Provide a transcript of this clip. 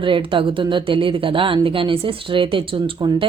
Rate తగ్గుతుందో తెలియదు కదా, అందుకనేసి ట్రే తెచ్చి ఉంచుకుంటే.